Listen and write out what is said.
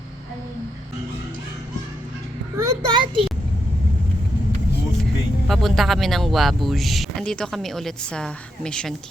Where Daddy? Papunta kami ng Wabush. Andito kami ulit sa Mission.